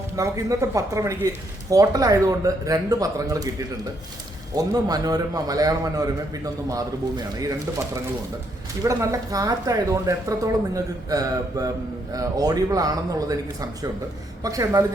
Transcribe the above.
നമുക്ക് ഇന്നത്തെ പത്രം എനിക്ക് ഹോട്ടലായതുകൊണ്ട് രണ്ട് പത്രങ്ങൾ കിട്ടിയിട്ടുണ്ട്. ഒന്ന് മനോരമ, മലയാള മനോരമ, പിന്നെ ഒന്ന് മാതൃഭൂമിയാണ്. ഈ രണ്ട് പത്രങ്ങളുമുണ്ട്. ഇവിടെ നല്ല കാറ്റായതുകൊണ്ട് എത്രത്തോളം നിങ്ങൾക്ക് ഓഡിയബിൾ ആണെന്നുള്ളത് എനിക്ക് സംശയമുണ്ട്. പക്ഷെ എന്നാലും.